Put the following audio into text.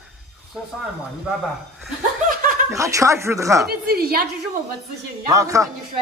说啥嘛？一般般。你还谦虚的很。你对自己的颜值这么不自信，人家都说你帅。